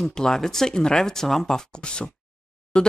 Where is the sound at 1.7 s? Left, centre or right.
Left.